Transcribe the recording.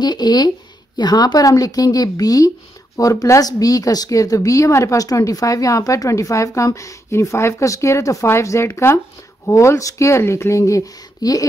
ए, यहाँ पर हम लिखेंगे बी और प्लस बी का स्क्वायर। तो बी हमारे पास 25, यहाँ पर 25 का हम यानी 5 का स्क्वायर है तो 5z का होल स्क्वायर लिख लेंगे। ये।